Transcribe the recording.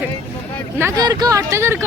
എന്നാ കേറിക്കോ, അടുത്ത കേറിക്കോ.